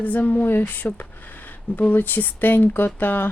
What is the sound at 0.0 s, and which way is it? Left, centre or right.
Speech, left.